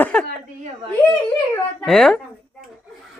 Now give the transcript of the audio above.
હે?